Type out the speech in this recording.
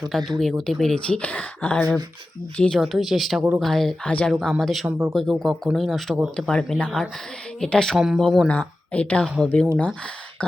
এতটা দূর এগোতে পেরেছি। আর যে যতই চেষ্টা করুক, হাজার হোক, আমাদের সম্পর্ক কেউ কখনোই নষ্ট করতে পারবে না। আর এটা সম্ভবও না, এটা হবেও না।